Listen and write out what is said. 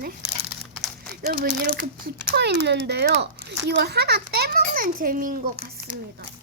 네? 여러분, 이렇게 붙어 있는데요. 이걸 하나 떼먹는 재미인 것 같습니다.